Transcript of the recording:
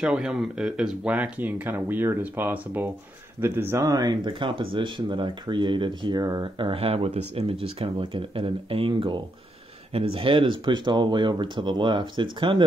Show him as wacky and kind of weird as possible. The design, the composition that I created here or have with this image is kind of like at an angle, and his head is pushed all the way over to the left. It's kind